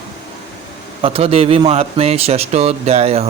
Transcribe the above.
अथ देवी महात्म्ये षष्ठोऽध्यायः।